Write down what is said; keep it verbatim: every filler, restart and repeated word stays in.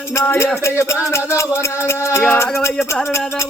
ఏమిటయ్య ప్రాణనాథ ఓ నాదా. ఆగవయ్య ప్రాణనాథ.